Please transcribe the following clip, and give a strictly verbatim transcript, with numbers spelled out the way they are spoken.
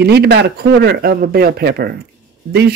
You need about a quarter of a bell pepper. These